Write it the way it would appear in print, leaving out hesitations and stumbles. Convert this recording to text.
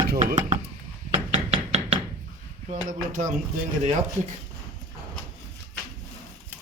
Olur. Şu anda bunu tam dengede yaptık.